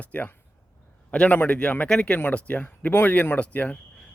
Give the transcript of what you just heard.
ಮಾಡಿಸ್ತೀಯಾ? Agenda ಮಾಡಿದ್ಯಾ? Mechanic ಏನು ಮಾಡಿಸ್ತೀಯಾ? Depot ಏನು ಮಾಡಿಸ್ತೀಯಾ?